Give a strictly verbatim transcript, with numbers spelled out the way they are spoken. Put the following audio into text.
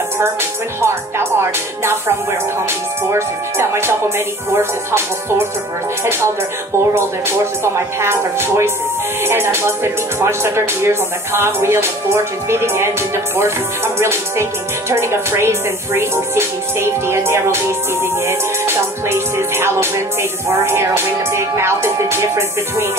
Purpose when heart thou art not from where come these forces. Found myself on many courses, humble sorcerers and other moral enforcers on my path are choices. And I mustn't be crunched under gears on the cogwheel of fortunes, meeting ends and divorces. I'm really thinking, turning a phrase and freezing, seeking safety and narrowly seizing it. Some places, Halloween faces were heroin. The big mouth is the difference between.